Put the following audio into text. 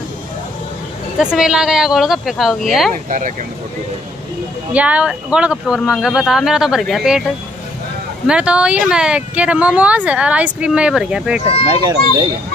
चश्मे ला गया, गोलगप्पे खाओगी है या गोलगप्पे और मांगे बता। मेरा तो भर गया पेट, मेरा तो ये मैं क्या था मोमोज और आइसक्रीम में भर गया पेट। मैं कह रहा हूँ।